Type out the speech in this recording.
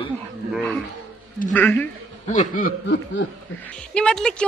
नहीं, मतलब क्यों?